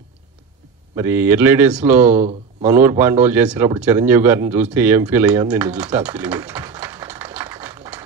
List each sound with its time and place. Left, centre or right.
0.9 s speech: centre
2.0 s a man's voice: right
2.7 s speech: centre